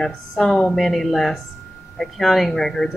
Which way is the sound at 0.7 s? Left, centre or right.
Centre.